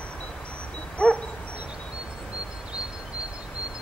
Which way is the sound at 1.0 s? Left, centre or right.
Left.